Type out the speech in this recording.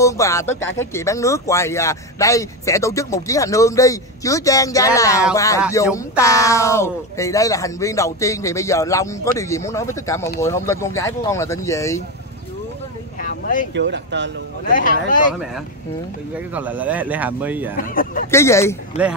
Và tất cả các chị bán nước ngoài đây sẽ tổ chức một chuyến hành hương đi Chứa Chan, Gia Lào và Vũng Tàu. Thì đây là thành viên đầu tiên. Thì bây giờ Long có điều gì muốn nói với tất cả mọi người không? Tên con gái của con là tên gì? Hà My. Chưa đặt tên luôn. Lê Hà My. Còn hả mẹ? Ừ. Tên gái con là Lê Hà My ạ. Cái gì? Lê.